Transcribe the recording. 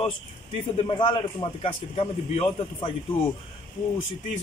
Τίθενται μεγάλα ερωτηματικά σχετικά με την ποιότητα του φαγητού που σιτίζει.